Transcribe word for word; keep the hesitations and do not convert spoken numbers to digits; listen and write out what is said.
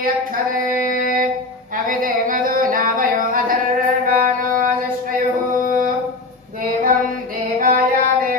यक्षते अविदे मधु नावयो अधर्वाणो अशिश्रयुः देवं देवाय।